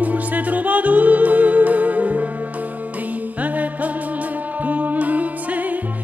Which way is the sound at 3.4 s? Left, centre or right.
Right.